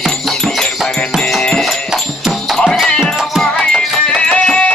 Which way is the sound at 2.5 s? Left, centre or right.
Centre.